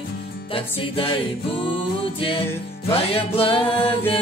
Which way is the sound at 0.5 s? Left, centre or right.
Left.